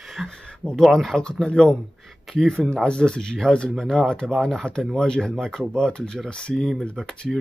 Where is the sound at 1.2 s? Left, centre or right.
Left.